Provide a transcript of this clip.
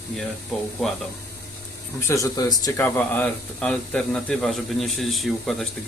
je poukładał. Myślę, że to jest ciekawa alternatywa, żeby nie siedzieć i układać tych.